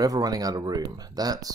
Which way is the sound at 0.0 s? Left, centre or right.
Right.